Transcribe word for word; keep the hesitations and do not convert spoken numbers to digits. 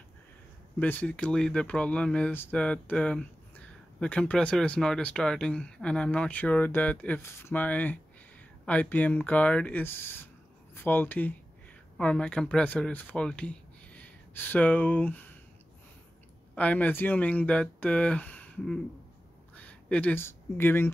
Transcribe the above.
Basically, the problem is that um, the compressor is not starting, and I'm not sure that if my I P M card is faulty or my compressor is faulty. So I'm assuming that uh, it is giving